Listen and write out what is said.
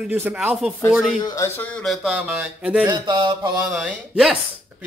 Do some Alpha 40. I show you later my and then Beta Power 9. Yes.